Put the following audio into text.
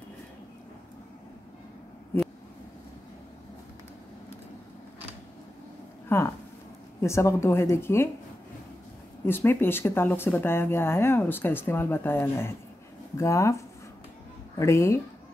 हाँ, ये सबक 2 है। देखिए, इसमें पेश के ताल्लुक़ से बताया गया है और उसका इस्तेमाल बताया गया है। गाफ, ड़े।